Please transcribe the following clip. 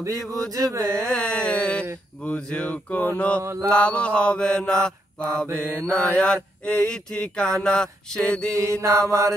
বুঝবে, বুঝেও কোনো লাভ হবে না, পাবে না আর এই ঠিকানা। সেদিন আমার।